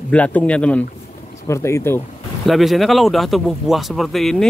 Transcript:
belatungnya teman, seperti itu. Nah biasanya kalau udah tumbuh buah seperti ini,